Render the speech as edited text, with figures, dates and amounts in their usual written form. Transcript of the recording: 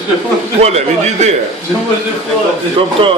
Коля, відійди. Тобто.